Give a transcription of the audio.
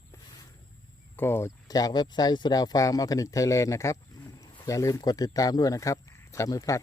ก็จากเว็บไซต์สุดาฟาร์มออร์แกนิกไทยแลนด์นะครับ อย่าลืมกดติดตามด้วยนะครับ จะไม่พลาด